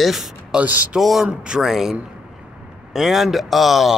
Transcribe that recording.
If a storm drain and a